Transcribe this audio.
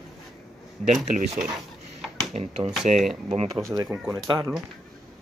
del televisor. Entonces vamos a proceder con conectarlo.